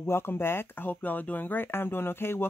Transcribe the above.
Welcome back. I hope y'all are doing great. I'm doing okay.